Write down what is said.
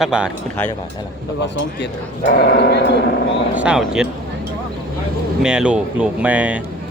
จักบาท คุณขายจักบาทได้ล่ะ เพิ่นว่า 27 27 แม่ลูก ลูกแม่